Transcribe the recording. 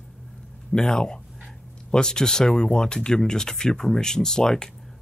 Now, let's just say we want to give them just a few permissions, like